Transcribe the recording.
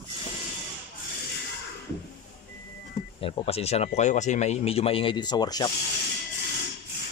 Yan po, pasensya na po kayo kasi medyo maingay dito sa workshop.